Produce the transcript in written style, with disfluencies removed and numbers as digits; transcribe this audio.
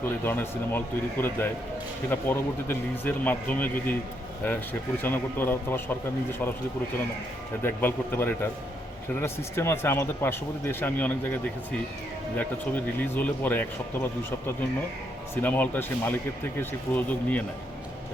এই ধরনের cinema hall তৈরি করে দেয়, সেটা পরবর্তীতে লিজের মাধ্যমে যদি সে পরিচালনা করতে পারে অথবা সরকার নিজে সরাসরি পরিচালনা দেখভাল করতে পারে, সেটা একটা সিস্টেম আছে। আমাদের পার্শ্ববর্তী দেশে আমি অনেক জায়গায় দেখেছি যে একটা ছবি রিলিজ হলে পরে এক সপ্তাহ বা 2 সপ্তাহের জন্য সিনেমা হলটা সে মালিকের থেকে সে প্রযোজক নিয়ে নেয়।